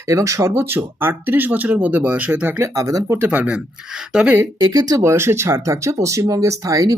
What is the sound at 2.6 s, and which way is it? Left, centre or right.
Speech, right.